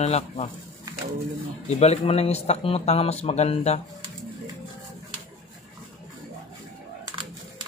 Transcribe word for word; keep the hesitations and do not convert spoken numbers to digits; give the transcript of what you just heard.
Lock ah. Sa ulo mo. Ibalik mo na yung stock mo, tanga, mas maganda. Hindi.